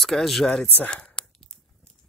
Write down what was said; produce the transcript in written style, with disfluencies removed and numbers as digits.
Пускай жарится.